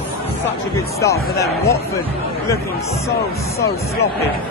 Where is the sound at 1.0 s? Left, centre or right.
Centre.